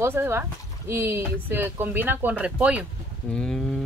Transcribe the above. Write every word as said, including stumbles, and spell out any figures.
Cosas, ¿va? Y se combina con repollo. Mm.